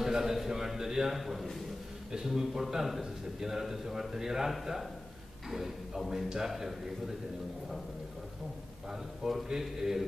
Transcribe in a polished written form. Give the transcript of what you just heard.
La tensión arterial, pues eso es muy importante. Si se tiene la tensión arterial alta, pues aumenta el riesgo de tener un infarto en el corazón, ¿vale? Porque el